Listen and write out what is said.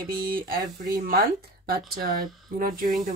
Maybe every month, but you know, during the